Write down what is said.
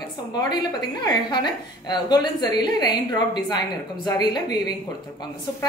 So பாடியில் பார்த்தீங்கன்னா அழகான கோல்டன் ஜரியில் rain drop design இருக்கும், ஜரியில் வீவிங் கொடுத்துருப்பாங்க. ஸோ